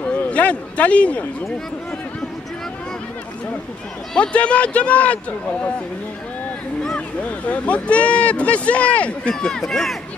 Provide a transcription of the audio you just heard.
Yann, ta ligne. Montez, monte, monte. Montez, pressez.